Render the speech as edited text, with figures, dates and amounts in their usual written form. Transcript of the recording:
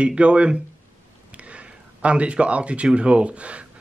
Keep going. And it's got altitude hold.